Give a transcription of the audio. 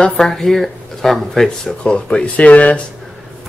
Stuff right here. Sorry, my face is so close, but you see this?